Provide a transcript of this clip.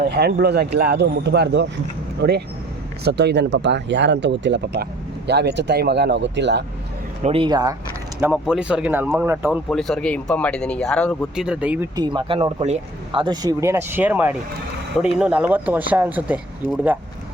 Hand gloves ಹಾಕಿಲ್ಲ, ಅದು ಮುಟ್ಟಬಾರ್ದು. ನೋಡಿ, ಸತ್ತೋಗಿದ್ದಾನೆ ಪಾಪ. ಯಾರಂತ ಗೊತ್ತಿಲ್ಲ ಪಾಪ, ಯಾವ ಎತ್ತ ತಾಯಿ ಮಗ ನಾವು ಗೊತ್ತಿಲ್ಲ. ನೋಡಿ, ಈಗ ನಮ್ಮ ಪೊಲೀಸವ್ರಿಗೆ, ನೆಲಮಂಗಲ ಟೌನ್ ಪೊಲೀಸವ್ರಿಗೆ ಇನ್ಫಾರ್ಮ್ ಮಾಡಿದ್ದೀನಿ. ಯಾರಾದರೂ ಗೊತ್ತಿದ್ದರೆ ದಯವಿಟ್ಟು ಈ ಮಕ ನೋಡ್ಕೊಳ್ಳಿ, ಆದಷ್ಟು ಈ ವಿಡಿಯೋನ ಶೇರ್ ಮಾಡಿ. ನೋಡಿ, ಇನ್ನೂ 40 ವರ್ಷ ಅನಿಸುತ್ತೆ ಈ ಹುಡುಗ.